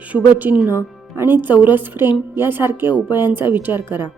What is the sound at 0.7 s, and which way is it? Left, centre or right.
A woman's voice, right.